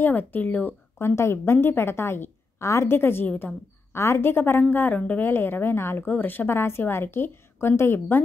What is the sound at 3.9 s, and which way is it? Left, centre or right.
A woman's voice, left.